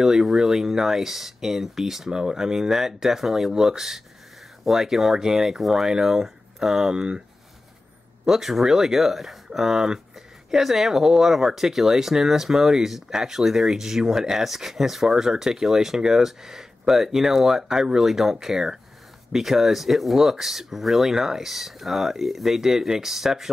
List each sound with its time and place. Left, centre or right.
0.0 s speech: centre
8.3 s speech: centre